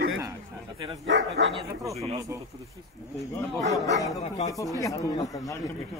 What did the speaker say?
Tak, a teraz go pewnie nie zaproszą, no bo po pijaku.